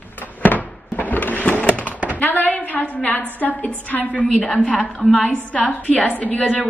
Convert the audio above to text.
Now that I unpacked Matt's stuff, it's time for me to unpack my stuff. P.S. If you guys are